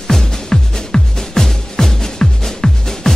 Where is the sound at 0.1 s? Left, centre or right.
Centre.